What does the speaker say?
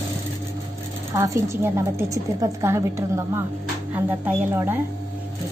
Half இன்ச்சுங்க நம்ம தைச்சி திருப்பத்துக்காக விட்டுருந்தோமா அந்த தையலோட.